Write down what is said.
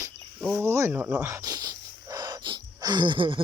โอ้ยเนาะเนาะ